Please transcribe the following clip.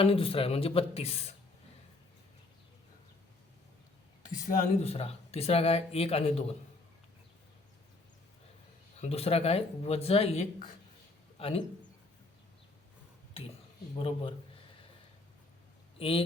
आणि दुसरा आहे म्हणजे 32. तिसरा आणि दुसरा, तिसरा काय? 1 आणि 2. दुसरा काय? वजा 1 आणि 3 बरोबर. 1.